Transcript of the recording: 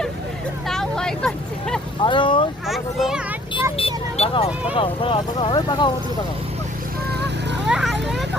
তাও ভয় করছে। আয়ুষ, ভালো করে তাকাও, তাকাও, তাকাও, তাকাও, তাকাও, আমার দিকে তাকাও। আমার।